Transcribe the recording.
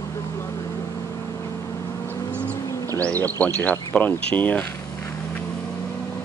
Olha aí a ponte já prontinha.